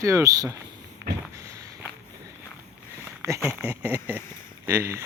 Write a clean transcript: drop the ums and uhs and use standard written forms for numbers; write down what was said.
Diyorsun?